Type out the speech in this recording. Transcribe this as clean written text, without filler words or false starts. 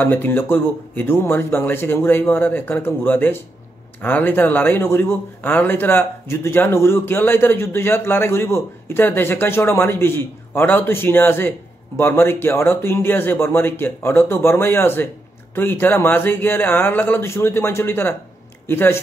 Arme 3 lokko óibo. Edún manúic Bangladece keéngorí aibó añárar ekkán ekkán gura dec? Añárar loi ítara lorai no goríbo, añárar loi ítara juddo jihad no goríbo, kiyólla ítara juddo jihad lorai goríbo? Ítara dec ekkán cóñço, manúic beci. Oçá ottu Cina asé, Bormar ikká, oçá ottu India asé, Bormar ikká, oçá ottu Borma yó asé. Toi ítara mazé giyóle añárar lagala ducmon óito maincór loi ítara. Ítara.